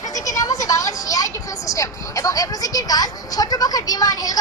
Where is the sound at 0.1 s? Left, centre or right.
Left.